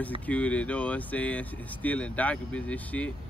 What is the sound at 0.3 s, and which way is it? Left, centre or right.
Speech, centre.